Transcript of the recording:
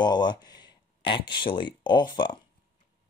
Actually offer.